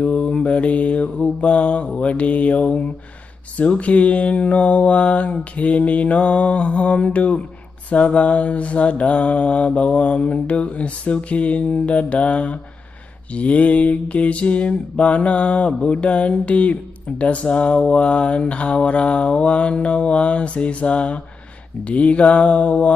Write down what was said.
ပရိ ဥပဝတ္တိယုံ။ Sukhino vā khemino hontu, sabbasattā bhavantu sukhitattā. Ye keci pāṇabhūtatthi, tasā vā thāvarā vanavasesā, dīghā